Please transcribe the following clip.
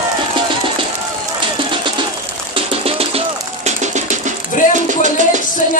Vrem, colegi, să ne